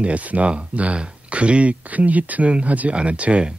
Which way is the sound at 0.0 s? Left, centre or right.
Right.